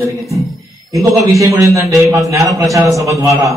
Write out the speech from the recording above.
జరిగింది. ఇంకొక విషయం కూడా ఏంటంటే మా జ్ఞాన ప్రచార సభ ద్వారా.